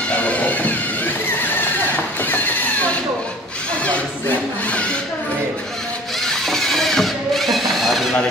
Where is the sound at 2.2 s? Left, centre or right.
Left.